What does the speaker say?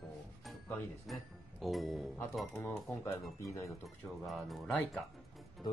食感いいですね。おお。あとはこの今回の P9 の特徴が、ライカ。